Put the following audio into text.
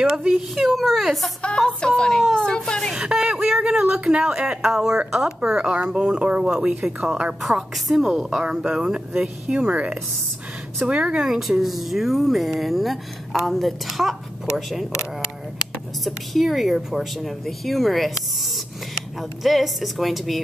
Of the humerus. So funny, so funny. All right, we are going to look now at our upper arm bone, or what we could call our proximal arm bone, the humerus. So we are going to zoom in on the top portion, or our superior portion of the humerus. Now this is going to be